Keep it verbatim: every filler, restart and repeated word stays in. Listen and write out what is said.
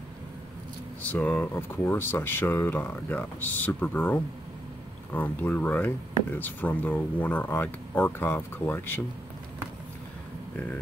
So, of course, I showed I got Supergirl on Blu-ray. It's from the Warner Archive Collection. And